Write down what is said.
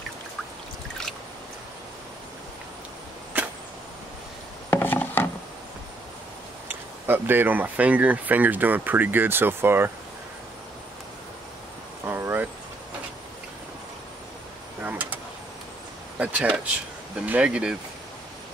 Update on my finger. Finger's doing pretty good so far. Alright. Now I'm gonna attach the negative.